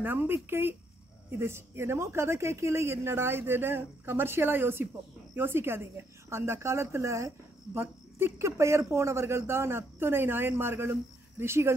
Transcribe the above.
நம்பிக்கை இது என்னமோ கதை கேட்கல, என்னடா இதுன்னு கமர்ஷியலாக யோசிப்போம். யோசிக்காதீங்க. அந்த காலத்தில் பக்திக்கு பெயர் போனவர்கள் தான் அத்தனை நாயன்மார்களும் ரிஷிகளும்.